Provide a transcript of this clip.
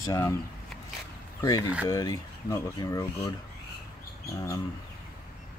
Pretty dirty, not looking real good.